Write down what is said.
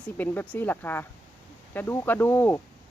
สิเป็นแบบซี่ล่ะค่ะ จะดูก็ดู